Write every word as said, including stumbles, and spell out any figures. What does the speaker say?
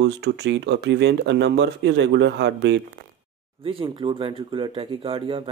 Used to treat or prevent a number of irregular heartbeat, which include ventricular tachycardia.